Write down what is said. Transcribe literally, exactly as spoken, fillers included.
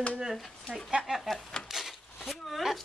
No, no, no. Hey, out, out, out. Hang on.